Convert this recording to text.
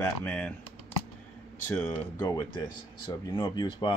Batman to go with this. So if you know if you was